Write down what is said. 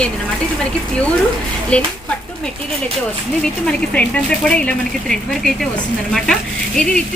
అనమాట. ఇది మనకి ప్యూర్ లెనిన్ పట్టు మెటీరియల్ అయితే వస్తుంది. విత్ మనకి ఫ్రంట్ అంతా కూడా ఇలా మనకి థ్రెడ్ వర్క్ అయితే వస్తుంది అనమాట. ఇది విత్.